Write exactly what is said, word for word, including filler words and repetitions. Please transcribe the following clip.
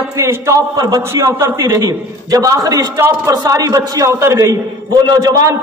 अपने स्टॉप पर बच्चियां उतरती रही। जब आखिरी स्टॉप पर सारी बच्चियां उतर गई, वो नौजवान।